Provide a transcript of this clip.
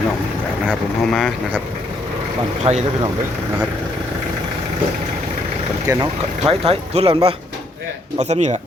น้องนะครับผมเข้ามานะครับ บ้านไผ่เด้อพี่น้องเด้อนะครับ ขอนแก่นเนาะถอยถอยทุนแล้วบ่ เอาซ้ำนี่แหละ